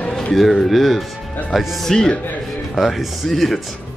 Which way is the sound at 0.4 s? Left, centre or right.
Centre.